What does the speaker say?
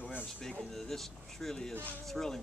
The way I'm speaking, this truly is thrilling.